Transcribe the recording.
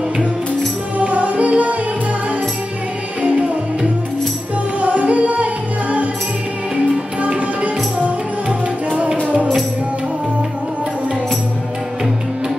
তোর লাইগা রে বন্ধু, তোর লাইগা রে আমার মন।